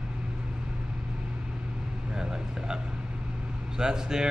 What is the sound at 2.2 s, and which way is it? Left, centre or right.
Speech, centre.